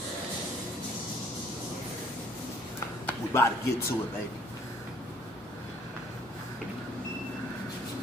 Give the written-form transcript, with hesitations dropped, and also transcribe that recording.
We about to get to it, baby.